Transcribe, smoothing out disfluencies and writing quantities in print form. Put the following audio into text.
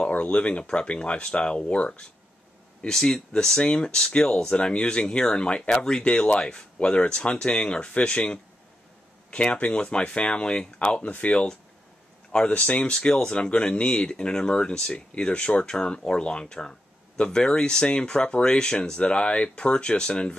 Or living a prepping lifestyle works. You see, the same skills that I'm using here in my everyday life, whether it's hunting or fishing, camping with my family, out in the field, are the same skills that I'm going to need in an emergency, either short-term or long-term. The very same preparations that I purchase and invest